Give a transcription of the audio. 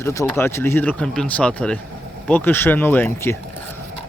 Гідротолкателі, гідрокомпенсатори. Поки ще новенькі.